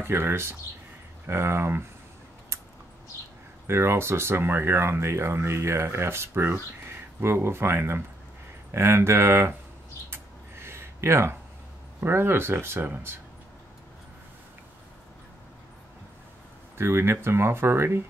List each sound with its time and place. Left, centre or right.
0.0 s speech: right
3.6 s speech: right
10.0 s a sound: right
12.0 s speech: right
16.7 s speech: right